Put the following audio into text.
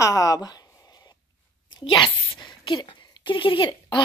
Yes! Get it. Get it, get it, get it.